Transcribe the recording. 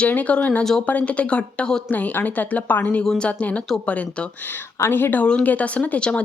जेणेकरून ना जोपर्यंत ते घट्ट होत नाही आणि त्यातलं पाणी निघून जात नाही ना तोपर्यंत. आणि हे ढवळून घेत असताना त्याच्यामध्ये.